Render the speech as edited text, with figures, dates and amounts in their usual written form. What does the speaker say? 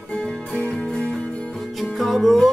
Chicago.